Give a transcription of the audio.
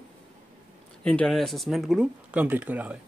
Internal অ্যাসেসমেন্টগুলো complete করা হয়।